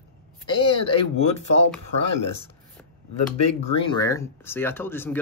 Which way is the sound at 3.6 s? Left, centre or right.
Centre.